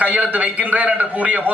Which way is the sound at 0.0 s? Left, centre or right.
Right.